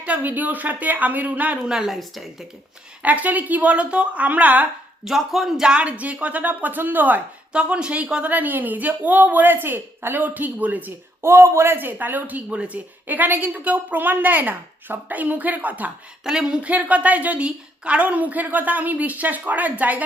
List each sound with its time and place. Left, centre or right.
0.2 s a woman's voice: right
1.6 s speech: centre
3.0 s a woman's voice: right
5.0 s speech: centre
5.6 s a woman's voice: right
7.5 s speech: centre
8.3 s a woman's voice: right
11.2 s speech: right
11.9 s a woman's voice: right
13.1 s a woman's voice: right
16.2 s speech: centre
16.6 s a woman's voice: right